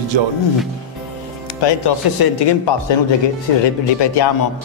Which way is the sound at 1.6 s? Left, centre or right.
Left.